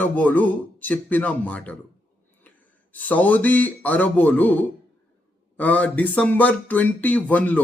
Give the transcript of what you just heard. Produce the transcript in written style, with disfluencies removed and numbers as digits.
అరబోలు చెప్పిన మాటలు. Saudi అరబోలు December 21లో.